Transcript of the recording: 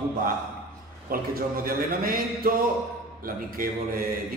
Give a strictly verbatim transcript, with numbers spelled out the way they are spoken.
Bubà. Qualche giorno di allenamento, l'amichevole di